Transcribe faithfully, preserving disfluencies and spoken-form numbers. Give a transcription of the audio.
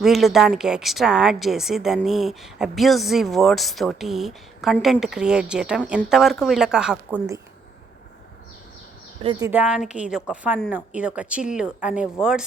వీళ్ళు దానికి extra add చేసి దాన్ని అబ్యూజివ్ వర్డ్స్ తోటి కంటెంట్ క్రియేట్ చేయటం ఎంతవరకు వీళ్ళకి ఆ హక్కు ఉంది? ప్రతిదానికి ఇది ఒక ఫన్, ఇది ఒక చిల్లు అనే వర్డ్స్.